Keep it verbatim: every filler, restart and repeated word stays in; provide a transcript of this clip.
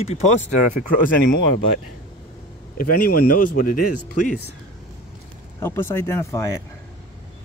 Keep you posted if it grows anymore, but if anyone knows what it is, please help us identify it.